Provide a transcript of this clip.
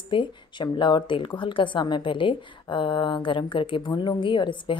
पे शिमला और तेल को हल्का सा मैं पहले गरम करके भून लूँगी और इस पर।